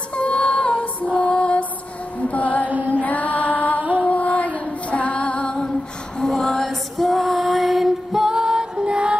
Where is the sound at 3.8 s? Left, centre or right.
Right.